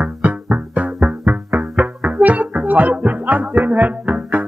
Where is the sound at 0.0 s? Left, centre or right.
Right.